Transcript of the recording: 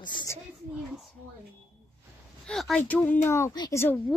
It's even smaller. I don't know. It's a.